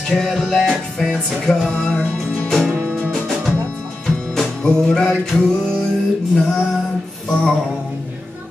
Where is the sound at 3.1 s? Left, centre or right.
Centre.